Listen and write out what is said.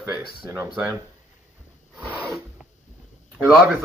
Face, you know what I'm saying? Because obviously